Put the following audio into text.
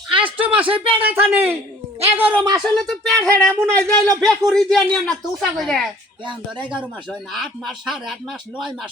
8 মাসে পেটে থানে, 11 মাস হলে তো পেট হেড়ে মনে হয় যাইলো বেকরি দিয়ে নিয়ে না তো উষা করে। এখন ধর 11 মাস হয় না, 8 মাস, 8.5 মাস, 9 মাস।